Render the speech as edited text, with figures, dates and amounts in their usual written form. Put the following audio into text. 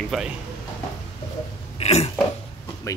Vậy. Mình.